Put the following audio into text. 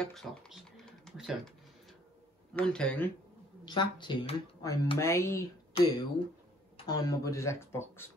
Xbox. So, one thing, Trap Team, I may do on my brother's Xbox.